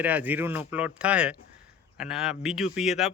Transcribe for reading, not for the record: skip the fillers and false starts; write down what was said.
આ જીરુનો પ્લોટ થાય અને આ બીજું પિયત.